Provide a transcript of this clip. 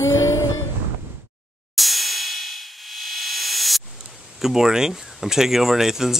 Good morning. I'm taking over Nathan's